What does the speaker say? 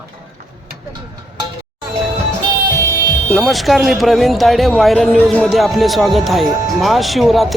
नमस्कार, मी प्रवीण तायडे, व्हायरल न्यूजमध्ये आपले स्वागत आहे. महाशिवरात्री.